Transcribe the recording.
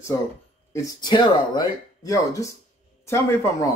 So it's Tearout, right? Yo, just tell me if I'm wrong.